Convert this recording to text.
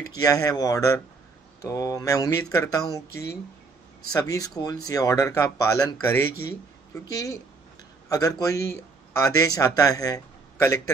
किया है वो ऑर्डर। तो मैं उम्मीद करता हूँ कि सभी स्कूल्स ये ऑर्डर का पालन करेगी, क्योंकि अगर कोई आदेश आता है कलेक्टर।